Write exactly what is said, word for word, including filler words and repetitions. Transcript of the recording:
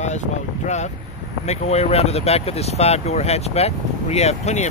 Eyes while you drive. Make our way around to the back of this five-door hatchback where you have plenty of